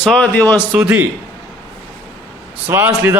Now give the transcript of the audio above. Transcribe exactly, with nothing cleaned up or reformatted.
છ દિવસ સુધી શ્વાસ લીધા.